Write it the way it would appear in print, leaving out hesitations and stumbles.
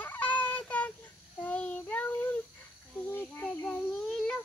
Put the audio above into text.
آية خيرا في دليل.